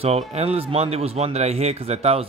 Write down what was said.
So Endless Monday was one that I hit because I thought it was